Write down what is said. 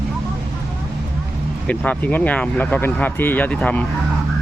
เป็นภาพที่งดงาม แล้วก็เป็นภาพที่ญาติธรรม